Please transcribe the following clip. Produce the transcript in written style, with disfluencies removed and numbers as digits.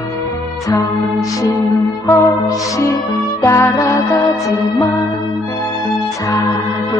정신없이 따라가지만.